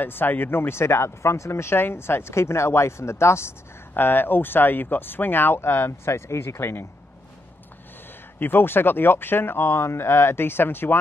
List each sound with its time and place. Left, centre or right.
0.0 s speech: left
3.9 s speech: left
8.4 s speech: left